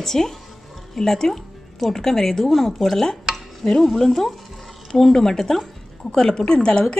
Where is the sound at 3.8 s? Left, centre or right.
Centre.